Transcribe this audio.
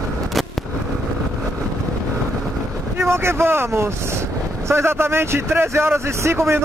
E vamos que vamos! São exatamente 13 horas e 5 minutos.